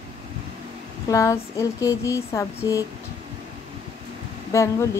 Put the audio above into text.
Class LKG, subject Bengali.